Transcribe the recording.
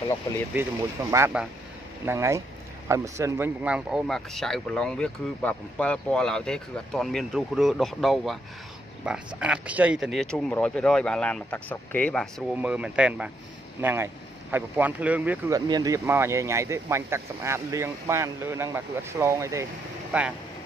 ប្លុកកលៀតវាជាមួយខ្ញុំបាទបាទហ្នឹងហើយ។ ហើយម៉ាស៊ីនវិញបងប្អូនបាទ ខ្ចៅប្រឡងវាគឺបាទ7ពណ៌ឡើយទេ គឺអត់ទាន់មានរុះរើដោះដូរបាទ បាទស្អាតខ្ចីធានាជូន100% បាទឡានមកទឹកស្រុកគេបាទ ស្រួលមើលមែនតើបាទហ្នឹងហើយ។ ហើយប្រព័ន្ធភ្លើងវាគឺអត់មានរៀបមកញ៉ៃញ៉ៃទេ បាញ់ទឹកសម្អាតលាងបានលើហ្នឹងបាទ គឺអត់ឆ្លងអីទេបាទ។